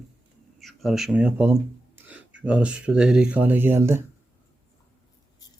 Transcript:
Şu karışımı yapalım. Çünkü arı sütü de erik hale geldi.